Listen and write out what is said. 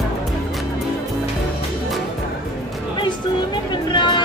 ไม่ซื้อไม่เป็นไร